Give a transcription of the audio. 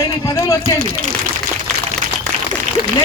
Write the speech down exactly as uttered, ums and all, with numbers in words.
పదవులు వచ్చేవి.